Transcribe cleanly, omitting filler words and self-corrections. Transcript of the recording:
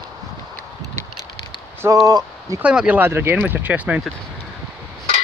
So you climb up your ladder again with your chest mounted.